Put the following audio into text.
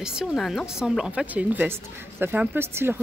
Ici, on a un ensemble. En fait, il y a une veste. Ça fait un peu style.